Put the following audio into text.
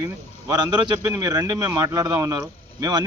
వారందరూ చెప్పింది మీరు రండి, మేము మాట్లాడదాం అన్నారు. మేము అన్ని.